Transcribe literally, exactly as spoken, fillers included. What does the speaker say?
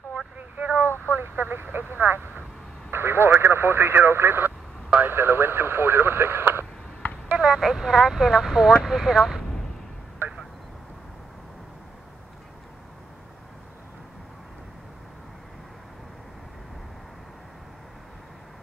four three zero, fully established eighteen right. Goedemorgen, K L M four three zero, clear to land right and the wind two four zero six. Clear to land eighteen right, K L M four three zero.